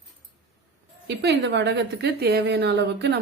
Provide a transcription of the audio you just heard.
இப்போ இந்த வடகத்துக்கு தேவையான அளவுக்கு நம்ம